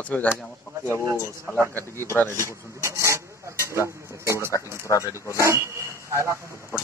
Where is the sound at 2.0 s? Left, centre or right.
Left.